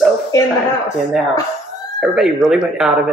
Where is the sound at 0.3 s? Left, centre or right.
Centre.